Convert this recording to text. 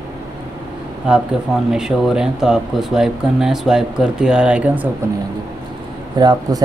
आपके फ़ोन में शो हो रहे हैं, तो आपको स्वाइप करना है। स्वाइप करते ही आइकन ओपन हो जाएंगे। फिर आपको।